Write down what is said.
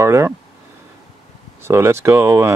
There. So let's go.